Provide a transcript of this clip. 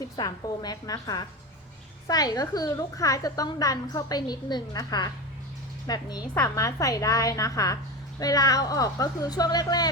13 Pro Max นะคะ ใส่ก็คือลูกค้าจะต้องดันเข้าไปนิดนึงนะคะ แบบนี้สามารถใส่ได้นะคะ เวลาเอาออกก็คือช่วงแรกๆ